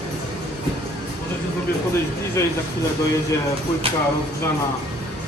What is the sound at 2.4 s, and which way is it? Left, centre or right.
Speech, centre.